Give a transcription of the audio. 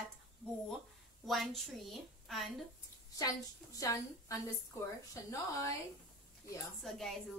Boo13 and Shan underscore Shanoy. Yeah. So guys,